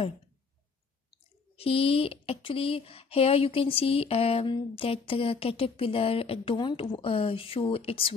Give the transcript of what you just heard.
He actually, here you can see that the caterpillar don't show its